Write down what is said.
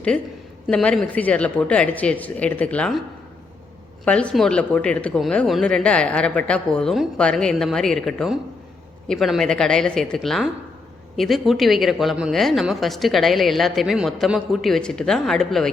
இந்த மாதிரி மிக்சி ஜாரில் போட்டு அடித்து எடுத்துக்கலாம். பல்ஸ் மோடில் போட்டு எடுத்துக்கோங்க. 1-2 அரைப்பட்டால் போதும். பாருங்கள், இந்த மாதிரி இருக்கட்டும். இப்போ நம்ம இதை கடாயில் சேர்த்துக்கலாம். இது கூட்டி வைக்கிற குழம்புங்க. நம்ம ஃபஸ்ட்டு கடாயில் எல்லாத்தையுமே மொத்தமாக கூட்டி வச்சுட்டு தான் அடுப்பில்.